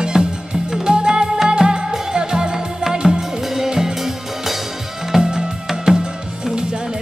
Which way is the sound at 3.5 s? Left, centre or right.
Centre.